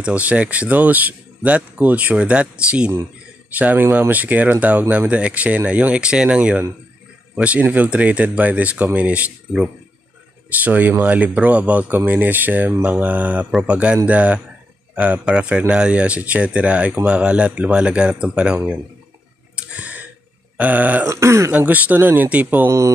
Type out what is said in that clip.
Sex, that culture, that scene, sa aming mga musikero, ang tawag namin doon, eksena. Yung eksenang yon was infiltrated by this communist group. So, yung mga libro about communism, mga propaganda, paraphernalia, etc. ay kumakalat, lumalaganap ng panahon yun. Ang gusto nun, yung tipong